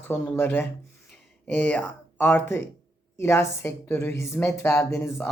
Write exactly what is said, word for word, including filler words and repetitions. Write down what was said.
Konuları, e, artı ilaç sektörü, hizmet verdiğiniz.